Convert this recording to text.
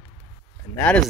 And that is